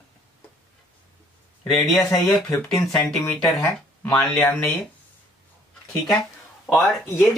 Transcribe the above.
Radius है ये 15 centimetre है, मान लिया हमने ये, ठीक है। और ये।